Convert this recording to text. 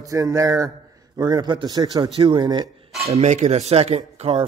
It's in there. We're going to put the 602 in it and make it a second car.